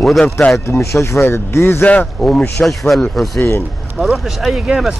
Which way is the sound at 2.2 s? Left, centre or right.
Centre.